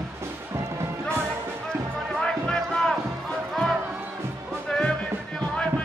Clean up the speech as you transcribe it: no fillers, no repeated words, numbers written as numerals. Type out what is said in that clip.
So, jetzt begrüßen wir die Heufresser aus Rom und der Höri mit ihrer.